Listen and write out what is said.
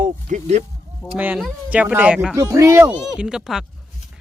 พริกดิบ แม่นแจ่วปลาแดกเนาะ เปรี้ยว กินกับผัก